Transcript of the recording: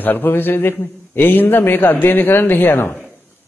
සර්ප විෂ වේදෙක්නේ. ඒ හින්දා මේක අධ්‍යයනය කරන්න එහෙ යනවා.